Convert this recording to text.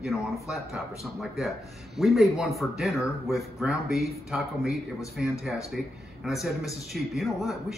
You know, on a flat top or something like that. We made one for dinner with ground beef, taco meat. It was fantastic. And I said to Mrs. Cheap, you know what? We